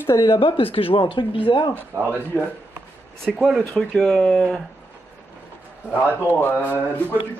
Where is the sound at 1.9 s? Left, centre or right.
Right.